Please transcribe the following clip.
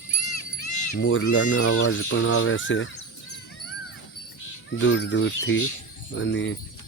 મોરલાના અવાજ પણ આવે છે દૂર દૂરથી અને.